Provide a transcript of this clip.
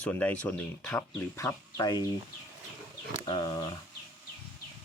ส่วนใดส่วนหนึ่งทับหรือพับไป